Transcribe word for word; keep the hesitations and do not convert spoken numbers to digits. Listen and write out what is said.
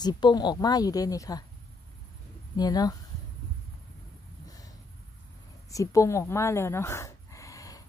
สิโป่งออกมาอยู่เด้นี่ค่ะ เนี่ยเนาะ สิโป่งออกมาแล้วเนาะ